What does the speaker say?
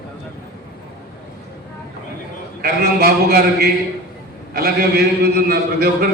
కర్ణం బాబు గారికి, అలాగే వేదిక మీద ఉన్న ప్రతి ఒక్కరికి.